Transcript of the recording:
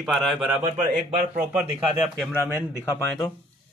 पा रहा है बराबर, पर एक बार प्रॉपर दिखा दे आप, कैमरामैन दिखा पाए तो।